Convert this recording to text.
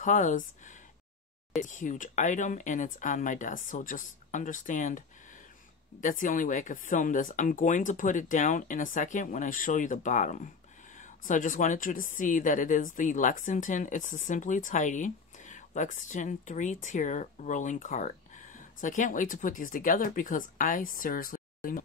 Because it's a huge item and it's on my desk. So just understand that's the only way I could film this. I'm going to put it down in a second when I show you the bottom. So I just wanted you to see that it is the Lexington. It's the Simply Tidy Lexington 3-tier rolling cart. So I can't wait to put these together because I seriously.